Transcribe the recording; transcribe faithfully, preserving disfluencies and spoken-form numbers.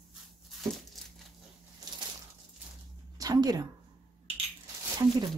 참기름, 참기름.